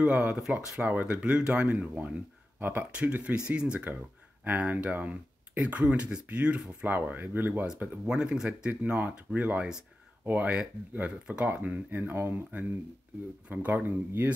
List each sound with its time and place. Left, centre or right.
0.0 s speech: right
2.9 s speech: right
4.5 s speech: right
6.9 s speech: right
8.0 s speech: centre; by 14.3 s right